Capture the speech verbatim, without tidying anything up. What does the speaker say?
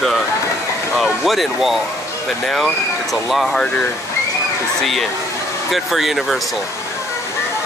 The uh, wooden wall, but now it's a lot harder to see in. Good for Universal.